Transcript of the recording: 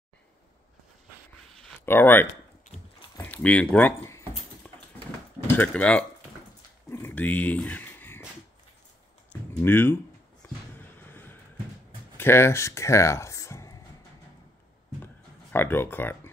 All right, me and Grump, check it out. The new CashKalf hot dog cart.